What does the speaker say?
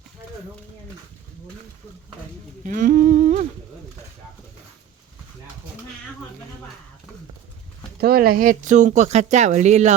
เธอละเฮ็ดสูงกว่าเขาเจ้าอีหลี